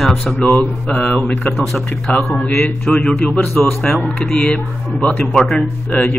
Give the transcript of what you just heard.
आप सब लोग? उम्मीद करता हूँ सब ठीक ठाक होंगे। जो यूट्यूबर्स दोस्त हैं उनके लिए बहुत इंपॉर्टेंट ये।